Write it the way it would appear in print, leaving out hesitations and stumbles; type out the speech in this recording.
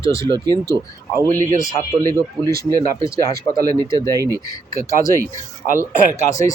ছিল। কিন্তু আওয়ামী লীগের ছাত্রলীগ ও পুলিশ মিলে নাফিসকে হাসপাতালে নিতে দেয়নি। কাছেই।